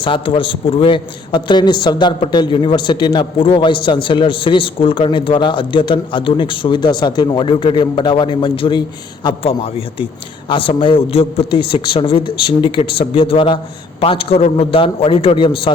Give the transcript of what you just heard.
7 વર્ષ પૂર્વે અત્રેની સરદાર પટેલ યુનિવર્સિટીના પૂર્વ વાઇસ ચાન્સેલર શિરીષ કુલકર્ણી દ્વારા અદ્યતન આધુનિક સુવિધા સાથેનું ઓડિટોરિયમ બનાવવાની મંજૂરી આપવામાં આવી હતી. આ સમયે ઉદ્યોગપતિ, શિક્ષણવિદ, સિન્ડિકેટ સભ્ય દ્વારા 5 કરોડનું દાન ઓડિટોરિયમ સાથે.